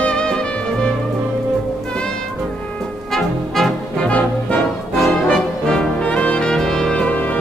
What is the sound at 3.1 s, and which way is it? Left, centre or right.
Music, centre.